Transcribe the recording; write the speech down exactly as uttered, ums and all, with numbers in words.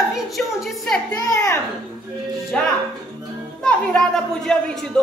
vinte e um de setembro, já na virada pro dia vinte e dois.